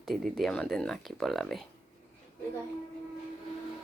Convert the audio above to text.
দিদি আমাদের নাকি বলাবে।